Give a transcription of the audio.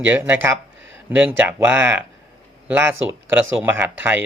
เยอะนะครับ เนื่องจากว่า ล่าสุดกระทรวงมหาดไทย